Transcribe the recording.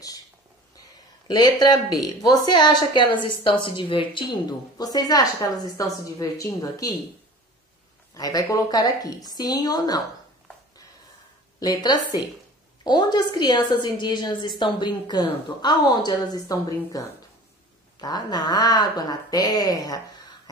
Letra B. Você acha que elas estão se divertindo? Vocês acham que elas estão se divertindo aqui? Aí vai colocar aqui, sim ou não. Letra C. Onde as crianças indígenas estão brincando? Aonde elas estão brincando? Tá? Na água, na terra.